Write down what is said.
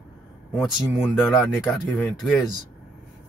Yon timoun dan lane 93.